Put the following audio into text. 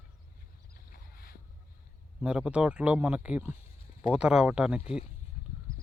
మిరప తోటలో మనకి పూత రావటానికి.